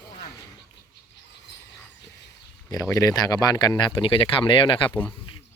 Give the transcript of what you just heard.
เดี๋ยวเราก็จะเดินทางกลับบ้านกันนะครับ ตอนนี้ก็จะค่ำแล้วนะครับผม